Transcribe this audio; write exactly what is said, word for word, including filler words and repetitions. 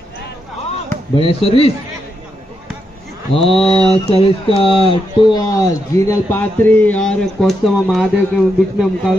बढ़िया सर्विस और सर्विस का टू ऑल। जीनल पाथरी और कोसमा महादेव के बीच में मुकाबला।